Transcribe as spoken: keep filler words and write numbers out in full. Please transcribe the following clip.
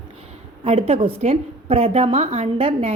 അടുത്ത ക്വസ്റ്റ്യൻ, പ്രഥമ അണ്ടർ.